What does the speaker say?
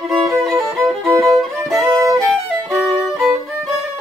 (no speech)